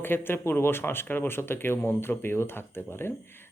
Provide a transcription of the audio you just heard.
ক্ষেত্রে পূর্ব সংস্কারবশত কেউ মন্ত্র পেয়েও থাকতে পারেন।